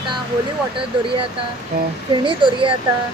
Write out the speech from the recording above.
Holy water दवरी येता, फेणी दवरी येता.